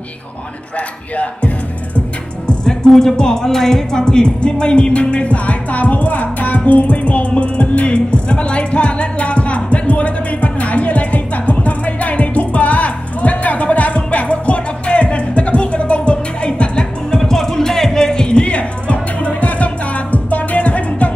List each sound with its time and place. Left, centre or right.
0.7 s speech: left
2.4 s music: centre
2.9 s speech: centre
3.2 s music: centre
17.2 s music: centre; by 21.1 s left